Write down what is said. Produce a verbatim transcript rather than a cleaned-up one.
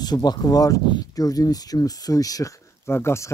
Su bakı var. Gördüyünüz kimi su, işıq və qaz.